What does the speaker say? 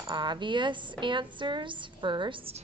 Obvious answers first.